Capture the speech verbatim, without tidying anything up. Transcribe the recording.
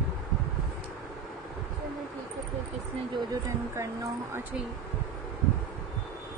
चलो ठीक है, फिर किसने जो जो अटेंड करना हो। अच्छा।